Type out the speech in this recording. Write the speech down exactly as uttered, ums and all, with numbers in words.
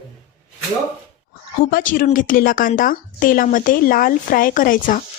उभा चिरून घेतलेला कांदा तेलामध्ये लाल फ्राय करायचा.